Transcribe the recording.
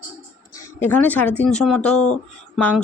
এখানে 350 মতো মাংস।